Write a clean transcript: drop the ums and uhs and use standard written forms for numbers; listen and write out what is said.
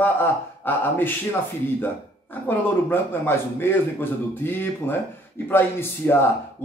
A mexer na ferida. Agora Louro Branco não é mais o mesmo, e coisa do tipo, né? E para iniciar